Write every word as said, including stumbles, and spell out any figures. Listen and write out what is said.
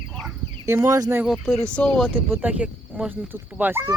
І можна його пересовувати, бо так як можна тут побачити.